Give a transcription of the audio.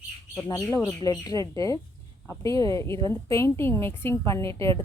ஒரு நல்ல ஒரு பிளட் ரெட்டு. அப்படியே இது வந்து பெயிண்டிங் மிக்சிங் பண்ணிவிட்டு.